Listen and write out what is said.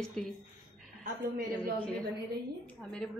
आप लोग मेरे ब्लॉग में बने रहिए। मेरे।